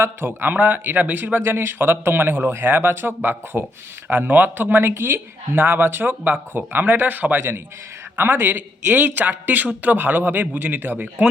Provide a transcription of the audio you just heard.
সদর্থক আমরা এটা বেশিরভাগ জানি, সদর্থক মানে হলো হ্যাঁ বাচক বাক্য, আর নঞর্থক মানে কি? না বাচক বাক্য। আমরা এটা সবাই জানি। আমাদের এই চারটি সূত্র ভালোভাবে বুঝে নিতে হবে। কোন